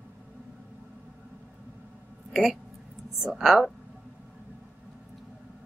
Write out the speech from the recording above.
Okay, so out.